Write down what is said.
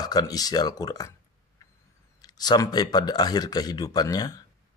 Isi Al-Quran. Sampai pada akhir kehidupannya,